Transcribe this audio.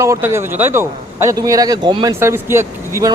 নগর থেকে এসেছো, তাই তো? আচ্ছা, তুমি এর আগে গভর্নমেন্ট সার্ভিস কি?